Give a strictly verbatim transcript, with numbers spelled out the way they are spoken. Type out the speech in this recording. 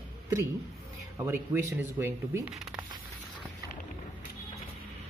three, our equation is going to be.